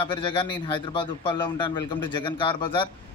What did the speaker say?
నా పేరు జగన్, నేను హైదరాబాద్ ఉప్పల్లో ఉంటాను. Welcome to Jagan car Bazaar.